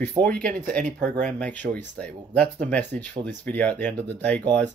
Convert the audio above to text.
Before you get into any program, make sure you're stable. That's the message for this video at the end of the day, guys.